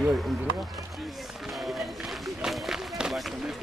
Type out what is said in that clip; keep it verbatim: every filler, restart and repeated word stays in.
Like.